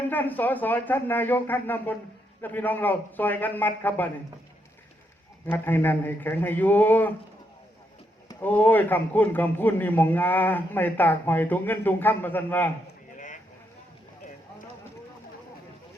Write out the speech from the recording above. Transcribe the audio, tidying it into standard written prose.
ท่านสสท่านนายกท่านนำบนและพี่น้องเราซอยกันมัดครับบัดนี้ มัดให้แน่นให้แข็งให้อยู่ โอ้ยคำคุณคำคุณนี่หมองงาไม่ตากหอยถุงเงินถุงคำมาสันว่า